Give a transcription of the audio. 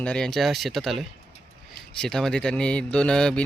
भंडारे यांच्या शेतात आलो आहे. शेतामध्ये त्यांनी दोन बिन.